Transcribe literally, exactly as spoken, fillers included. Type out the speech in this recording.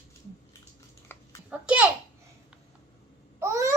오케이.